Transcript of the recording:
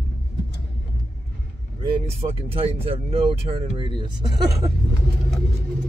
Man, these fucking Titans have no turning radius.